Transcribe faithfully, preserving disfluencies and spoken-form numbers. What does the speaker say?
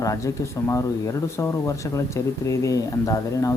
ರಾಜ್ಯಕ್ಕೆ ಸುಮಾರು ಎರಡು ಸಾವಿರ ವರ್ಷಗಳ ಚರಿತ್ರೆ ಇದೆ ಅಂದಾದರೆ ನಾವು.